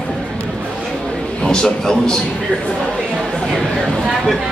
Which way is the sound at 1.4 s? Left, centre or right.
Centre.